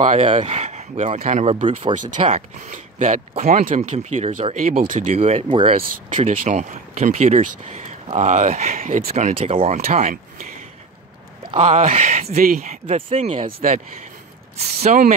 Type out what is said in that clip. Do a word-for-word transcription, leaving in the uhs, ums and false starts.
By a, well, kind of a brute force attack that quantum computers are able to do it, whereas traditional computers, uh, it's gonna take a long time. Uh, the, the thing is that so many